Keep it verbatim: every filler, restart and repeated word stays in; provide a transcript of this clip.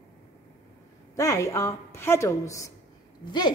They are pedals. This